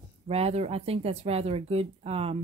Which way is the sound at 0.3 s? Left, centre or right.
Right.